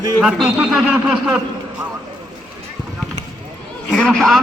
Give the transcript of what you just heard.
রাব্বি kick নেওয়ার জন্য প্রস্তুত। সেখানে।